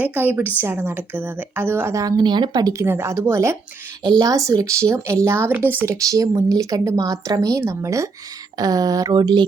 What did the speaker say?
കൈ പിടിച്ചാണ് നടക്കുന്നത്. അതങ്ങനെയാണ് പഠിക്കുന്നത്. അതുപോലെ എല്ലാ സുരക്ഷയും എല്ലാവരുടെ സുരക്ഷയും മുന്നിൽ കണ്ട് മാത്രമേ നമ്മൾ റോഡിലേക്ക്.